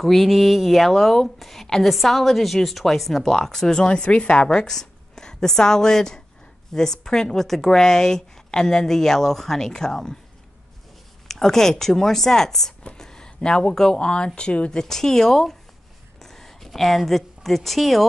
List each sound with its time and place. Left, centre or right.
0.0 s speech: centre; by 4.5 s left
4.5 s a woman's voice: centre
11.2 s speech: centre; by 14.8 s left
14.8 s speech: centre